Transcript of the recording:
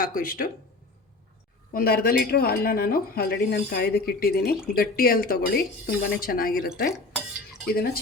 ಸಾಕು ಇಷ್ಟು. ಒಂದು ಅರ್ಧ ಲೀಟ್ರು ಹಾಲನ್ನ ನಾನು ಆಲ್ರೆಡಿ ಕಾಯೋದಕ್ಕೆ ಇಟ್ಟಿದ್ದೀನಿ. ಗಟ್ಟಿ ಹಾಲು ತೊಗೊಳ್ಳಿ, ತುಂಬಾ ಚೆನ್ನಾಗಿರುತ್ತೆ. ಇದನ್ನು.